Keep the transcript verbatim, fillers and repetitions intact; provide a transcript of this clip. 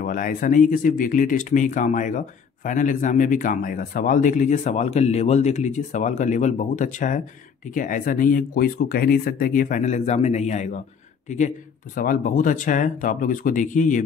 वाला है। ऐसा नहीं है कि सिर्फ वीकली टेस्ट में ही काम आएगा, फाइनल एग्जाम में भी काम आएगा। सवाल देख लीजिए, सवाल का लेवल देख लीजिए, सवाल का लेवल बहुत अच्छा है, ठीक है। ऐसा नहीं है कोई इसको कह नहीं सकता कि ये फाइनल एग्जाम में नहीं आएगा, ठीक है। तो सवाल बहुत अच्छा है, तो आप लोग इसको देखिए। ये।